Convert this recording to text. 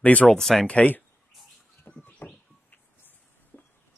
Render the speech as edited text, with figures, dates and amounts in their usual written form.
These are all the same key.